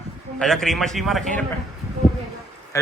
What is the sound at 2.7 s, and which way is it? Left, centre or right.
Speech, centre.